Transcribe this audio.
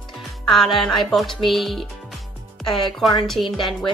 And then I booked me quarantine then with